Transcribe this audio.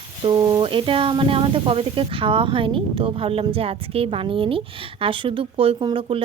তো এটা মানে আমাদের কবে থেকে খাওয়া হয়নি, তো ভাবলাম যে আজকেই বানিয়ে নিই। আর শুধু কই কুমড়ো করলে।